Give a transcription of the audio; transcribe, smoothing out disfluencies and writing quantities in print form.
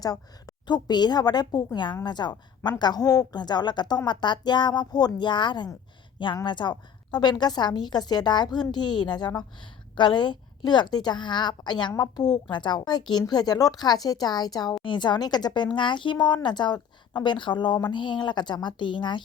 เจ้า ทุกปี๋ถ้าบ่ได้ปลูกหยังนะเจ้า มันก็ฮกนะเจ้า แล้วก็ต้องมาตัดหญ้า มาพ่นยาหยังนะเจ้า น้องเบนกับสามีก็เสียดายพื้นตี้นะเจ้าเนาะ ก็เลยเลือกตี้จะหาอะหยังมาปลูกนะเจ้า ไว้กิ๋นเพื่อจะลดค่าใช้จ่ายเจ้า นี่เจ้า นี่ก็จะเป๋นงาขี้ม่อนนะเจ้า น้องเบนเขารอมันแห้งแล้วก็จะมาตี๋งา